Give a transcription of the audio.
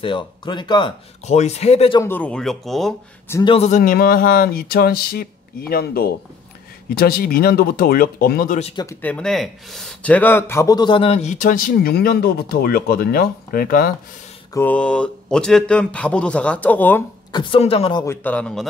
그러니까 거의 3배 정도를 올렸고, 진정 선생님은 한 2012년도부터 업로드를 시켰기 때문에 제가 바보도사는 2016년도부터 올렸거든요. 그러니까 어찌됐든 바보도사가 조금 급성장을 하고 있다라는 거는.